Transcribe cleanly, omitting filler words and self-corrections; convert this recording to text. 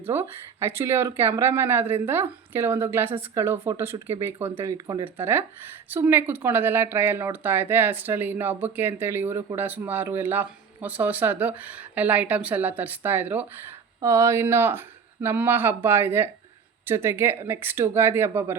Actually ಅವರು cameraman ಆದ್ದರಿಂದ ಕೆಲವೊಂದು ಗ್ಲಾಸಸ್ಗಳು ಫೋಟೋಶೂಟ್ಗೆ ಬೇಕು ಅಂತೇಳಿ ಇಟ್ಕೊಂಡಿರ್ತಾರೆ. ಸುಮ್ಮನೆ ಕೂತ್ಕೊಂಡು ಅದೆಲ್ಲ ಟ್ರಯಲ್ ನೋಡ್ತಾ ಇದೆ. ಅಷ್ಟರಲ್ಲಿ ಇನ್ನು ಹಬ್ಬಕ್ಕೆ ಅಂತೇಳಿ ಇವರು ಕೂಡ ಸುಮಾರು ಎಲ್ಲ ಹೊಸ ಹೊಸದು ಎಲ್ಲ ಐಟಮ್ಸ್ ಎಲ್ಲ ತರಿಸ್ತಾಯಿದ್ರು. ಇನ್ನು ನಮ್ಮ ಹಬ್ಬ ಇದೆ, ಜೊತೆಗೆ ನೆಕ್ಸ್ಟ್ ಉಗಾದಿ ಹಬ್ಬ ಬರುತ್ತೆ.